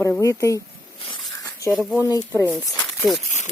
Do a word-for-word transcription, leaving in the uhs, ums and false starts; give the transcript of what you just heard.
Привитий червоний принц. Тут.